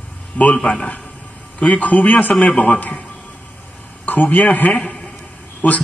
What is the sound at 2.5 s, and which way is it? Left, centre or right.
Speech, centre.